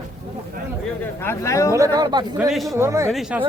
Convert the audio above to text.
Ganesh Ganesh.